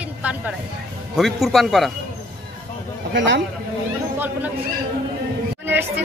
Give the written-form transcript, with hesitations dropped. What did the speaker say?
পানপাড়ায়। হবিবপুর পানপাড়া। আপনার নাম? কল্পনা। এসেছি।